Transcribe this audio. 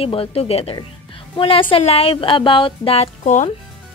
Together. Mula sa liveabout.com,